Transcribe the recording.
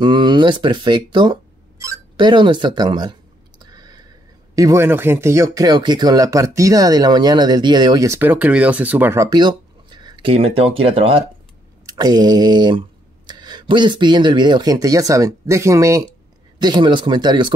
No es perfecto, pero no está tan mal. Y bueno, gente, yo creo que con la partida de la mañana del día de hoy, espero que el video se suba rápido, que me tengo que ir a trabajar. Voy despidiendo el video, gente, ya saben, déjenme los comentarios.